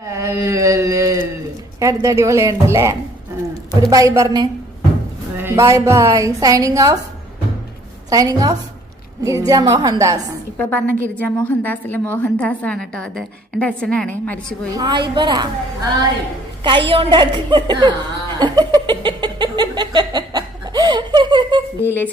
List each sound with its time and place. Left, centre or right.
0.1 s a sound: centre
1.8 s a woman's voice: centre
8.1 s a woman's voice: centre
10.6 s a woman's voice: centre
14.8 s a woman's voice: centre
16.9 s chuckle: centre
21.8 s a woman's voice: centre